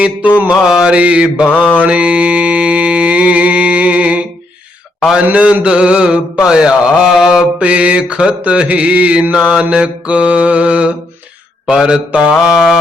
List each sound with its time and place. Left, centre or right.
0.0 s mantra: right
0.5 s mantra: centre
1.0 s mantra: right
4.9 s a man's voice: centre
5.6 s mantra: right
7.6 s mantra: right
12.3 s mantra: centre